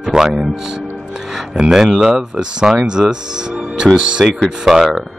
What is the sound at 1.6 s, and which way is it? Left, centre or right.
A man's voice, centre.